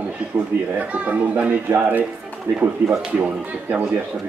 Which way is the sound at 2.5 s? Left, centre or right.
Right.